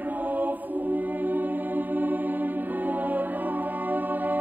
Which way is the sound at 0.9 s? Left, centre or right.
Right.